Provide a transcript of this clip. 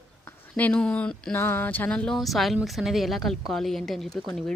నేను నా ఛానల్లో సాయిల్ మిక్స్ అనేది ఎలా కలుపుకోవాలి ఏంటి అని చెప్పి కొన్ని వీడియో.